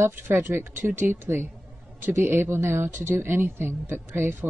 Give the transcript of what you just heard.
Loved Frederick too deeply to be able now to do anything but pray for.